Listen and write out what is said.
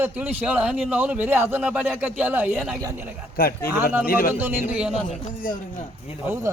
ತಿಳಿಸಿ ಹೇಳ. ನಿನ್ನ ಅವನು ಬೇರೆ ಅದನ್ನ ಬಡಿಯಾಕತ್ತಿಯಲ್ಲ, ಏನಾಗ್ಯ ನಿನಗ? ಕಟ್, ಇಲ್ಲಿ ನನ್ನ ಮಗಂದು ನಿಂದು ಏನ? ಹೌದಾ?